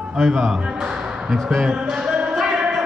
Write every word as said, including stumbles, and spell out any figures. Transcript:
Over. Next pair.